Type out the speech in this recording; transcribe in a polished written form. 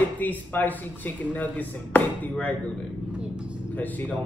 50 spicy chicken nuggets and 50 regular. Yes. Cause she don't.